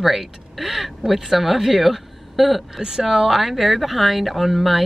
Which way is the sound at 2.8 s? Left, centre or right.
Centre.